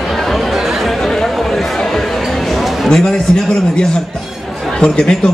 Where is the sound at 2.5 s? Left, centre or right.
Centre.